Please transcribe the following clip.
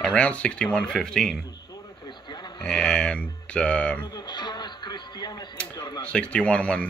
Around 6115 and 61